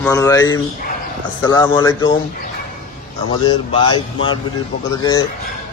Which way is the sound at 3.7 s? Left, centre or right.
Centre.